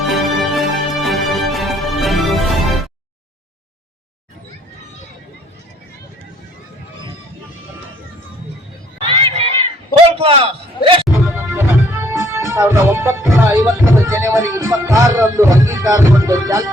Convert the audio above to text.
Whole class. 1950ರ January 26ರಂದು ಅಂಗೀಕಾರಗೊಂಡು.